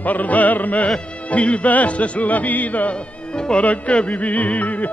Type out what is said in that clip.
Perderme mil veces la vida, ¿para qué vivir?